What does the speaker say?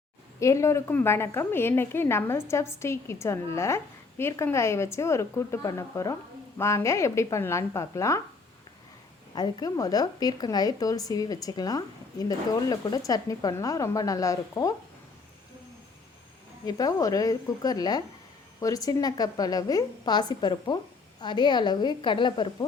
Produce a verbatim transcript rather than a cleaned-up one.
எல்லோருக்கும் வணக்கம். இன்றைக்கி நம்ம ஸ்டெப்ஸ் டீ கிச்சனில் பீர்க்கங்காயை வச்சு ஒரு கூட்டு பண்ண போகிறோம். வாங்க எப்படி பண்ணலான்னு பார்க்கலாம். அதுக்கு மொதல் பீர்க்கங்காயை தோல் சீவி வச்சுக்கலாம். இந்த தோலில் கூட சட்னி பண்ணலாம், ரொம்ப நல்லாயிருக்கும். இப்போ ஒரு குக்கரில் ஒரு சின்ன கப் அளவு பாசிப்பருப்பும் அதே அளவு கடலைப்பருப்பும்.